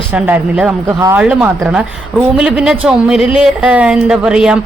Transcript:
പ്രശ്നം ഉണ്ടായിരുന്നില്ല. നമുക്ക് ഹാളിൽ മാത്രമാണ്. റൂമിൽ പിന്നെ ചുമരിൽ എന്താ പറയുക,